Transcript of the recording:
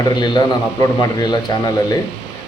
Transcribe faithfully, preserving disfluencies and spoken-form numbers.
ಮಾಡಿರಲಿಲ್ಲ, ನಾನು ಅಪ್ಲೋಡ್ ಮಾಡಿರಲಿಲ್ಲ ಚಾನಲಲ್ಲಿ.